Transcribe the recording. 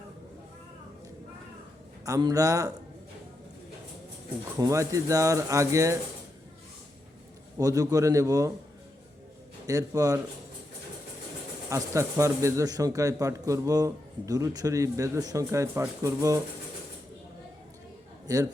আমরা ঘুমাইতে যাওয়ার আগে অজু করে নেব। এরপর আস্তাগফার বেজোড় সংখ্যায় পাঠ করব, দুরূদ শরীফ বেজোড় সংখ্যায় পাঠ করব। এর।